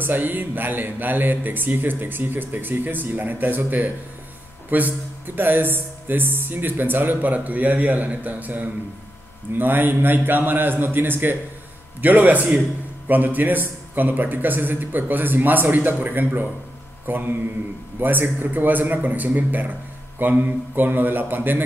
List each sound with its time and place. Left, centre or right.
0.0 s speech: right
17.0 s mantra: right
17.9 s speech: right